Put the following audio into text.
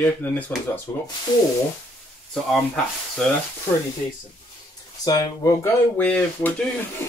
Opening this one as well. So we've got four to unpack, so that's pretty decent. So we'll do.